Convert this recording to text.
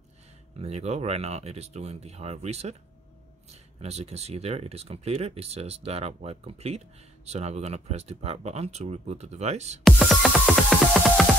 And there you go. Right now it is doing the hard reset. And as you can see there, it is completed. It says data wipe complete. So now we're going to press the power button to reboot the device.